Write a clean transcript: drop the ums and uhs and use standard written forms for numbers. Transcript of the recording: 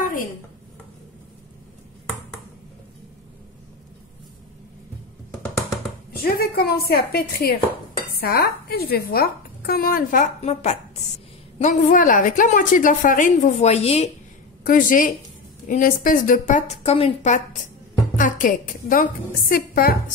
Farine. Je vais commencer à pétrir ça et je vais voir comment elle va ma pâte. Donc voilà, avec la moitié de la farine, vous voyez que j'ai une espèce de pâte comme une pâte à cake. Donc c'est pas